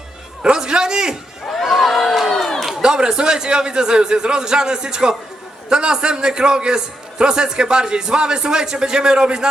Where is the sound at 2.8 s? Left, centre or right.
Centre.